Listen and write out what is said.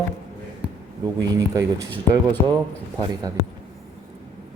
네. 로그 2니까 이거 지수 떨궈서 98이 답이고.